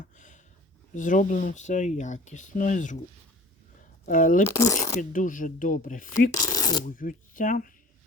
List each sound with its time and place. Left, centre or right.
0.9 s speech: left
4.0 s speech: left
4.5 s speech: centre
4.9 s speech: left
6.3 s speech: centre
6.8 s speech: left